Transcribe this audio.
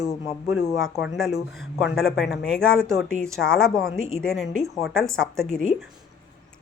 మబ్బులు, ఆ కొండలు, కొండలపైన మేఘాలతోటి చాలా బాగుంది. ఇదేనండి హోటల్ సప్తగిరి.